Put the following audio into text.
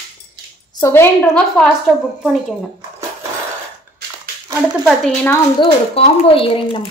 So வேண்டுறவங்க ஃபாஸ்ட்டாக book பண்ணிக்கோங்க. அடுத்து பார்த்தீங்கன்னா வந்து ஒரு காம்போ இயரிங் நம்ம.